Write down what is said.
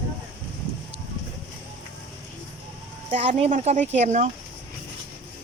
แต่อันนี้มันก็ไม่เค็มเนาะ